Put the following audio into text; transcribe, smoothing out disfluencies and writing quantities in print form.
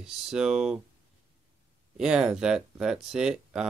So yeah, that's it.